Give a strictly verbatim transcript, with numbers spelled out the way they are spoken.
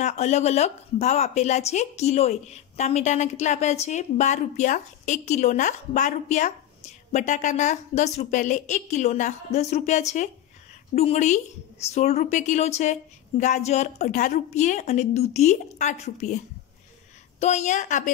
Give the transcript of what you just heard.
અલગ અલગ ભાવ આપેલા છે કિલોએ. ટામેટાના કેટલા આપ્યા છે? બાર રૂપિયા, એક કિલોના બાર રૂપિયા. બટાકાના દસ રૂપિયા, એટલે એક કિલોના દસ રૂપિયા છે. ડુંગળી સોળ રૂપિયા કિલો છે, ગાજર અઢાર રૂપિયે અને દૂધી આઠ રૂપિયે. તો અહીંયા આપેલા.